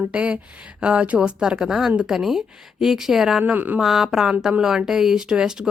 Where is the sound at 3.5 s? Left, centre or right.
Right.